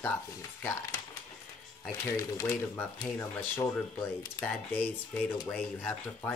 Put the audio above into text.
Stopping the sky. I carry the weight of my pain on my shoulder blades. Bad days fade away. You have to find.